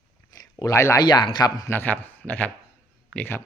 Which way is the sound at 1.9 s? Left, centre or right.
Left.